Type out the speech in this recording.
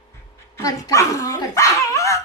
കടി, കടി, കടി.